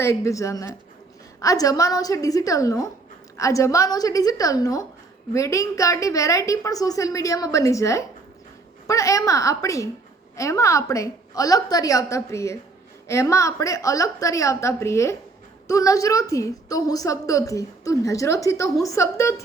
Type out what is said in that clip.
એકબીજાને. આ જમાનો છે ડિજિટલનો, આ જમાનો છે ડિજિટલનો. વેડિંગ કાર્ડની વેરાયટી પણ સોશિયલ મીડિયામાં બની જાય, પણ એમાં આપણે અલગ તરી આવતા પ્રિય, એમાં આપણે અલગ તરી આવતા પ્રિય. તું નજરોથી તો હું શબ્દોથી, તું નજરોથી તો હું શબ્દોથી.